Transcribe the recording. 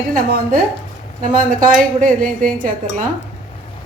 நம்ம அந்த காயை கூட இதையும் சேர்த்துடலாம்.